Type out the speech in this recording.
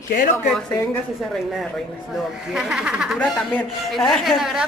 Quiero que tengas esa reina de reinas. Lo quiero, tu cintura también. Entonces, la verdad,